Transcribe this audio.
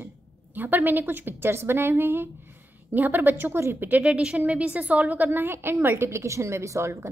यहाँ पर मैंने कुछ पिक्चर्स बनाए हुए हैं। यहाँ पर बच्चों को रिपीटेड एडिशन में भी इसे सॉल्व करना है एंड मल्टीप्लिकेशन में भी सॉल्व करना।